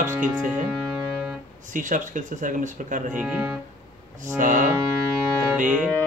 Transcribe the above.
Scale से है। C sharp scale से सरगम इस प्रकार रहेगी, सा रे।